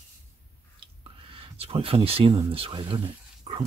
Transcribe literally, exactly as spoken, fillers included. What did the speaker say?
It's quite funny seeing them this way, isn't it?